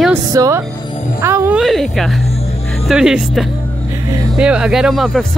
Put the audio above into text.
Eu sou a única turista. Meu, agora é uma profissão.